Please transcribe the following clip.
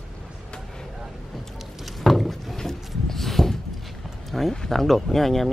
Đấy, dáng đổ nha anh em.